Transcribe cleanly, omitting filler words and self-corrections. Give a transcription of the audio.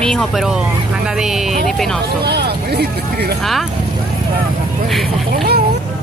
Mi hijo, pero anda de penoso. ¿Ah?